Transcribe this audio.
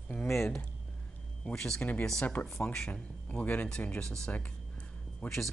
Mid, which is going to be a separate function we'll get into in just a sec, which is